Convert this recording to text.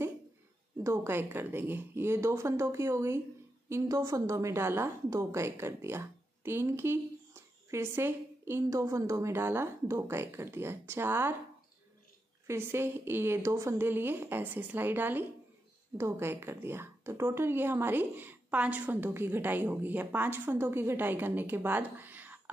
2 का एक कर देंगे। ये 2 फंदों की हो गई, इन 2 फंदों में डाला, 2 का एक कर दिया, 3 की, फिर से इन 2 फंदों में डाला, 2 का एक कर दिया, 4, फिर से ये 2 फंदे लिए, ऐसे सिलाई डाली, 2 का एक कर दिया। तो टोटल ये हमारी 5 फंदों की घटाई हो गई है। 5 फंदों की घटाई करने के बाद।